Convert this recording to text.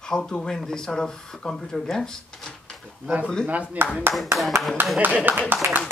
How to win these sort of computer games. Hopefully. नाच्ने हो भने फेरि।